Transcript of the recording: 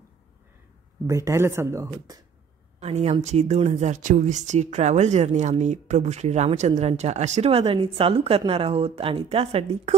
भेटायला चाललो आहोत. आणि आमची 2024ची ट्रॅव्हल जर्नी आम्ही प्रभू श्री रामचंद्रांच्या आशीर्वादाने चालू करणार आहोत आणि त्यासाठी खूप.